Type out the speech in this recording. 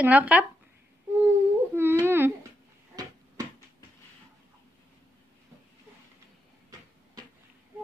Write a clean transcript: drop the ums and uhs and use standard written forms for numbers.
ถึงแล้วครับ